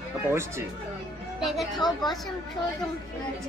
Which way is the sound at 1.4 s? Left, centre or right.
Centre.